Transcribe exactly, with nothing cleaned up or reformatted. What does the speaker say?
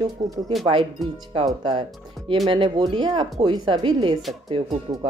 जो कूटू के वाइट बीज का होता है। ये मैंने वो लिया, आप कोई सा भी ले सकते हो कूटू का।